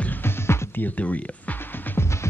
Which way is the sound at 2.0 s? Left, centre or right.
Left.